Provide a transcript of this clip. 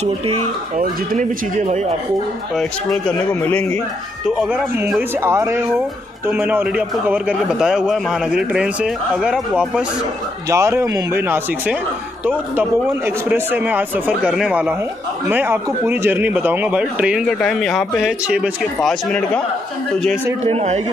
पंचवटी और जितनी भी चीज़ें भाई आपको एक्सप्लोर करने को मिलेंगी। तो अगर आप मुंबई से आ रहे हो तो मैंने ऑलरेडी आपको कवर करके बताया हुआ है महानगरी ट्रेन से। अगर आप वापस जा रहे हो मुंबई नासिक से तो तपोवन एक्सप्रेस से मैं आज सफ़र करने वाला हूँ। मैं आपको पूरी जर्नी बताऊंगा भाई। ट्रेन का टाइम यहाँ पे है 6:05 का। तो जैसे ही ट्रेन आएगी।